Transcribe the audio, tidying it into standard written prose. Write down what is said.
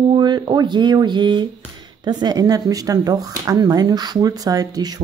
Oh je, oh je. Das erinnert mich dann doch an meine Schulzeit, die ich